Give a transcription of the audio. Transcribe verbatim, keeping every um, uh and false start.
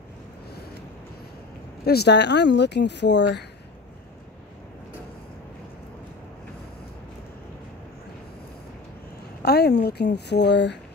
There's that. I'm looking for, I am looking for.